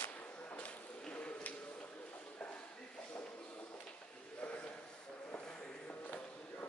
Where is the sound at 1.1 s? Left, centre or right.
Left.